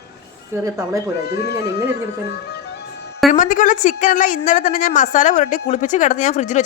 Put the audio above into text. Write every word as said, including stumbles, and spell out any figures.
കയറിയ തവളയെ പോലെ. ഇത് പിന്നെ ഞാൻ എങ്ങനെ എരിഞ്ഞെടുക്കാനാ? കുഴിമന്തിക്കുള്ള ചിക്കനെല്ലാം ഇന്നലെ തന്നെ ഞാൻ മസാല പുരട്ടി കുളിപ്പിച്ച് കിടന്ന് ഞാൻ ഫ്രിഡ്ജിൽ.